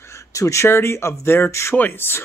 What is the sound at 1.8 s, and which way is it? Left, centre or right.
Speech, left.